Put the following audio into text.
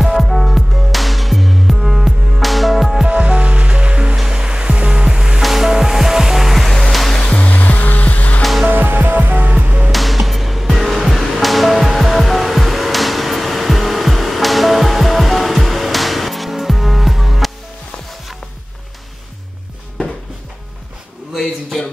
Ladies and gentlemen.